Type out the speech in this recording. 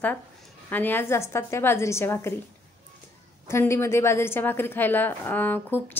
आणि आज असतात त्या बाजरीच्या भाकरी. थंडीमध्ये बाजरीच्या भाकरी खायला खूप.